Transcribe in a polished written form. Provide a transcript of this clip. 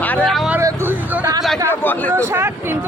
আরে আমারে দুইজনে টাটকা কুমড়ো শাক কিন্তু।